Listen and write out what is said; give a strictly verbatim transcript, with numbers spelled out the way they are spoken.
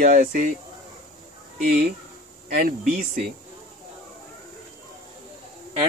ऐसे A and B से।